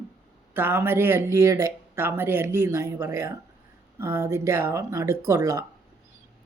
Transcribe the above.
താമര അല്ലിയുടെ, താമര അല്ലി എന്നതിന് പറയുക, അതിന്റെ ആ നടുക്കുള്ള.